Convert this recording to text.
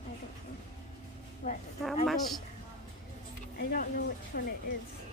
I don't know. But How much? I don't know which one it is.